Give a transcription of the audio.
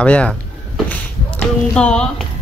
Bây giờ. To.